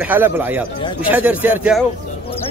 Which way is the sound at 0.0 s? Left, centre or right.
Centre.